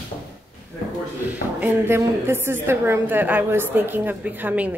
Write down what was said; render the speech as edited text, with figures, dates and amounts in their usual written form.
And then this is the room that I was thinking of becoming.